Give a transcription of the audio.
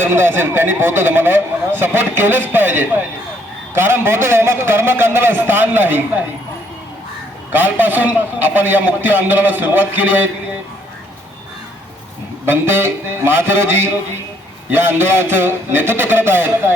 धर्म असेल, त्यांनी बौद्ध धर्माला सपोर्ट केलेच पाहिजे, कारण बौद्ध धर्मात कर्मकांडाला स्थान नाही. कालपासून आपण या मुक्ती आंदोलनाला सुरुवात केली आहे. भंते महाथेरोजी या आंदोलनाचं नेतृत्व करत आहेत.